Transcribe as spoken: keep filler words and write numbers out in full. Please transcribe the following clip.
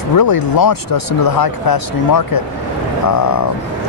Really launched us into the high capacity market. Uh,